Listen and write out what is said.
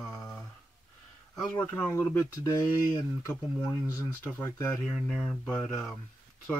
I was working on a little bit today and a couple mornings and stuff like that here and there, but so